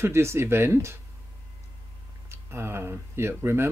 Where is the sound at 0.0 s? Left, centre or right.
Right.